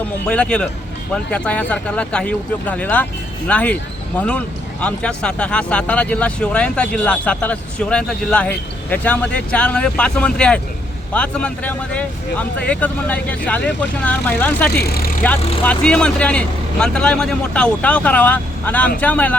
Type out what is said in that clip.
मुंबईला केलं, पण त्याचा ह्या सरकारला काही उपयोग झालेला नाही. म्हणून आमच्या हा सातारा जिल्हा शिवरायांचा जिल्हा, सातारा शिवरायांचा जिल्हा आहे. याच्यामध्ये चार नव्हे पाच मंत्री आहेत. पाच मंत्र्यामध्ये आमचं एकच म्हणणं आहे की शालेय पोषण आहार महिलांसाठी या पाचही मंत्र्यांनी मंत्रालयामध्ये मोठा उठाव करावा आणि आमच्या महिला.